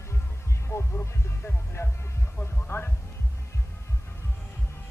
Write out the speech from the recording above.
Смітті по виробничу систему Clear. Проходимо далі.